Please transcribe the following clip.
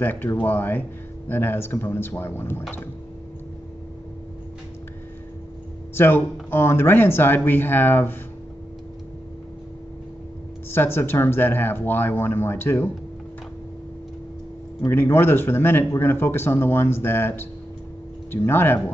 Vector y that has components y1 and y2. So on the right-hand side, we have sets of terms that have y1 and y2. We're going to ignore those for the minute. We're going to focus on the ones that do not have